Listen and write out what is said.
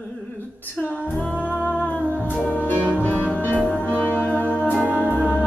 Time.